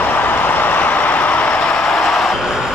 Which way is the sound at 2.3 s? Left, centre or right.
Centre.